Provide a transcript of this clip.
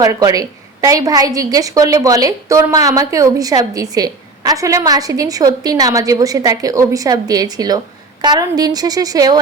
করে। তাই ভাই জিজ্ঞেস করলে বলে, তোর মা আমাকে অভিশাপ দিছে। আসলে মা সেদিন সত্যি নামাজে বসে তাকে অভিশাপ দিয়েছিল, কারণ দিন শেষে সেও।